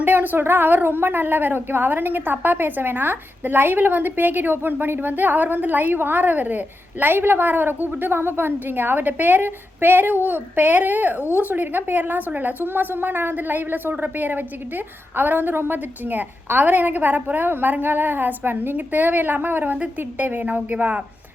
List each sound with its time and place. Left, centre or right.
0.0 s a woman's voice: right